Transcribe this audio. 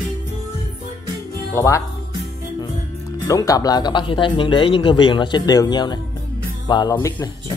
Loa bass. Đúng cặp là các bác sẽ thấy những để những cái viền nó sẽ đều nhau này, và loa mic này.